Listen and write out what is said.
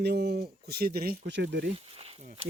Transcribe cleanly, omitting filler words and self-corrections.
ನೀವು ಖುಷಿ ಇದ್ದೀರಿ? ಖುಷಿ ಇದ್ದೀರಿ.